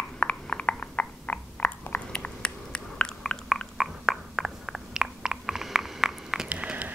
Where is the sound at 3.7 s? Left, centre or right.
Centre.